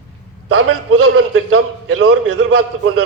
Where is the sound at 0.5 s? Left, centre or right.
Right.